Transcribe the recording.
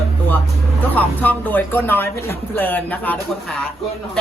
ตัวเจ้าของช่องโดยก็น้อยเพชรลำเพลินนะคะทุกคนค่ะ